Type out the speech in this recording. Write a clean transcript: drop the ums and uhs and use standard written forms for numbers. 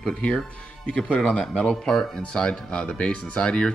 Put it here. You can put it on that metal part inside the base inside here.